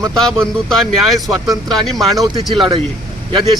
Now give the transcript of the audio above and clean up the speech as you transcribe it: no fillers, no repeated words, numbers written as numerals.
समता, बंधुता, न्याय, स्वातंत्र्य आणि मानवतेची लढाई आहे. या देशात.